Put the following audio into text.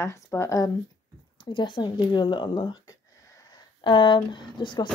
But I guess I can give you a little look. Just got